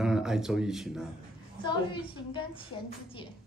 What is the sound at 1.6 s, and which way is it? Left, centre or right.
A child's voice, centre.